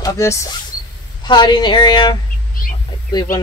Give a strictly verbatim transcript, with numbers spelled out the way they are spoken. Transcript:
of this potting area. I believe one.